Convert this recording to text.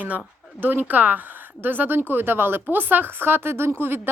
Донька, за донькою давали посаг, з хати доньку віддавали.